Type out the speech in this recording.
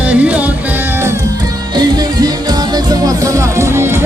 ฮีออนแบนด์อีกหนึ่งทีมงานในจังหวัดสระบุรี